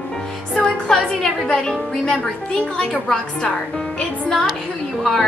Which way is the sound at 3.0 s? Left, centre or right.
Centre.